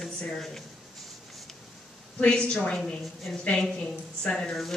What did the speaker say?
Sincerity. Please join me in thanking Senator